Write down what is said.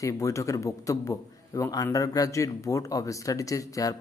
সেই বৈঠকের বক্তব্য এবং under graduate board of স্টাডিজের।